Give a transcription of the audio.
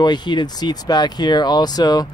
Heated seats back here also.